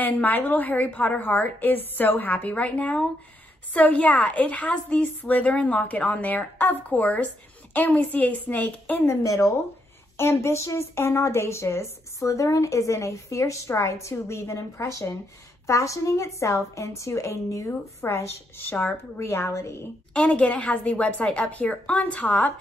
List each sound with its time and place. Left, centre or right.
0.0 s a woman's voice: left
9.0 s a woman's voice: left
18.0 s a woman's voice: left
20.2 s a woman's voice: centre